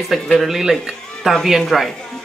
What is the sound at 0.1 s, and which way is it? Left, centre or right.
Speech, centre.